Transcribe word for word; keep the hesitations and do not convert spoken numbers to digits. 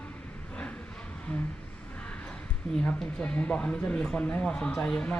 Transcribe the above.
นี่ครับเป็นส่วนของเบาะอันนี้จะมีคนให้ความสนใจเยอะมาก